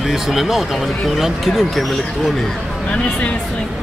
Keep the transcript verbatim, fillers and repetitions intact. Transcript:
בלי סוללות, אבל הם כולם תקינים כי הם אלקטרונים. מה אני אעשה עם עשרים?